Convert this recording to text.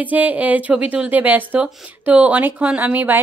ছবি তুলতে ব্যস্ত। তো অনেকক্ষণ আমি বাইরে।